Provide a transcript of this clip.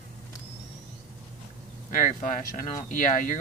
Alright, Flash, I know. Yeah, you're